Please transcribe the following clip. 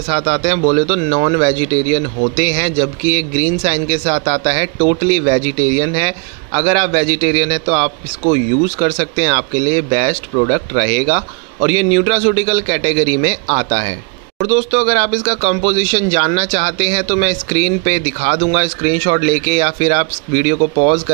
साथ आते हैं, बोले तो नॉन वेजिटेरियन होते हैं, जबकि ये ग्रीन साइन के साथ आता है, टोटली वेजिटेरियन है। अगर आप वेजिटेरियन हैं तो आप इसको यूज़ कर सकते हैं, आपके लिए बेस्ट प्रोडक्ट रहेगा और ये न्यूट्रास्यूटिकल कैटेगरी में आता है। और दोस्तों अगर आप इसका कंपोजिशन जानना चाहते हैं तो मैं स्क्रीन पे दिखा दूंगा, स्क्रीनशॉट लेके, या फिर आप वीडियो को पॉज।